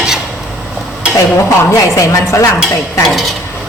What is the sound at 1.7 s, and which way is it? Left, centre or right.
Speech, left.